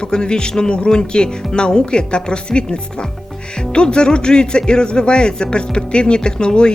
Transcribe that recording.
Споконвічному ґрунті науки та просвітництва. Тут зароджуються і розвиваються перспективні технології.